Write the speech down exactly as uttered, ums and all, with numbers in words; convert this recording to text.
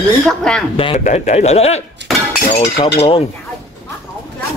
Đừng khóc răng. Để để để lại đấy. Rồi xong luôn.